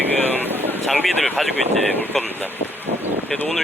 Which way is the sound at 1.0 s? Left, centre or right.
Centre.